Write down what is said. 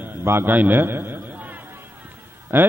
ဘာဂိုင်းလဲ။